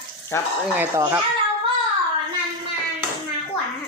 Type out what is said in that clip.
ครับแล้วยังไงต่อครับ แล้วเราก็นำมันมาขวดนะคะ